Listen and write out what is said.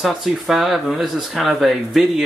Satsu 5, and this is kind of a video.